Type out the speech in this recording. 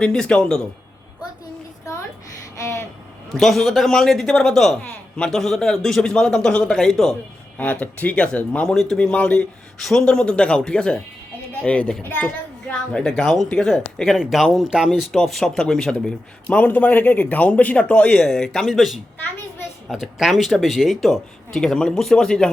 Discount দাও। কঠিন discount. 10,000 টাকা মাল নিয়ে দিতে পারবা তো? হ্যাঁ। মানে 10,000 টাকা, 200 পিস মালের দাম 10,000 টাকা, এই তো? আচ্ছা ঠিক আছে মামুনি, তুমি মালটি সুন্দর মতন দেখাও, ঠিক আছে? এই দেখেন তো, এটা গাউন, ঠিক আছে? এখানে গাউন, কামিজ, টপ সব থাকবে মিশাতে হবে। মামুনি, তোমার এখানে গাউন বেশি না কামিজ বেশি? কামিজ বেশি। আচ্ছা, কামিজটা বেশি, এই তো, ঠিক আছে। মানে বুঝতে পারছি যে।